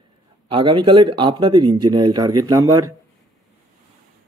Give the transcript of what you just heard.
আগামীকালের আপনাদের in general target number.